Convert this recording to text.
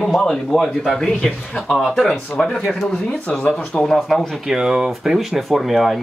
Ну, мало ли, бывают где-то огрехи. Терренс, во-первых, я хотел извиниться за то, что у нас наушники в привычной форме, а